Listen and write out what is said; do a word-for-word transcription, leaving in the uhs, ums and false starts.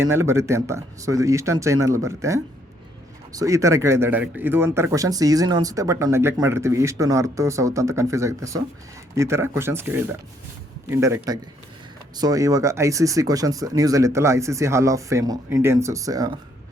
ಚೈನಲ್ಲಿ ಬರುತ್ತೆ ಅಂತ. ಸೊ ಇದು ಈಸ್ಟರ್ನ್ ಚೈನಲ್ಲಿ ಬರುತ್ತೆ. ಸೊ ಈ ಥರ ಕೇಳಿದೆ ಡೈರೆಕ್ಟ್. ಇದು ಒಂಥರ ಕ್ವಶನ್ಸ್ ಈಸಿನೂ ಅನಿಸುತ್ತೆ, ಬಟ್ ನಾವು ನೆಗ್ಲೆಕ್ಟ್ ಮಾಡಿರ್ತೀವಿ. Is to, north, south ಅಂತ ಕನ್ಫ್ಯೂಸ್ ಆಗುತ್ತೆ. ಸೊ ಈ ಥರ ಕ್ವಶನ್ಸ್ ಕೇಳಿದೆ ಇಂಡೈರೆಕ್ಟಾಗಿ. ಸೊ ಇವಾಗ I C C questions ನ್ಯೂಸಲ್ಲಿತ್ತಲ್ಲ, I C C Hall of Fame Indians.